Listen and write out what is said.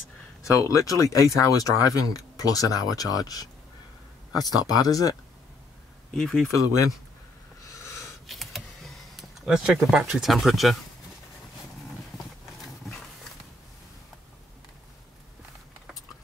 So literally 8 hours driving plus an hour charge. That's not bad, is it? EV for the win. Let's check the battery temperature.